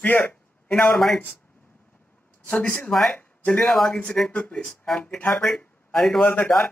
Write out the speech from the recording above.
Fear in our minds. So this is why Jallianwala Bagh incident took place, and it happened, and it was the dark.